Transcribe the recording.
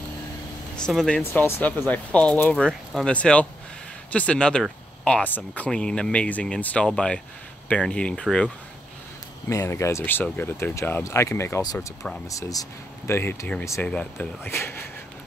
Some of the install stuff as I fall over on this hill. Just another awesome, clean, amazing install by Baron Heating Crew. Man, the guys are so good at their jobs. I can make all sorts of promises. They hate to hear me say that, like.